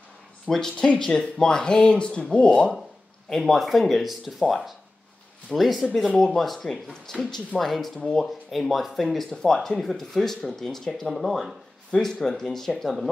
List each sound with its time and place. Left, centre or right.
0.5 s speech: centre
3.3 s speech: centre
6.7 s speech: centre